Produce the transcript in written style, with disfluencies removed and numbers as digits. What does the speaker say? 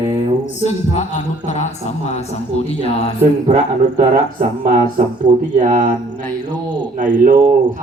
ว ซึ่งพระอนุตตรสัมมาสัมโพธิญาณ ซึ่งพระอนุตตรสัมมาสัมโพธิญาณ ในโลก ในโลก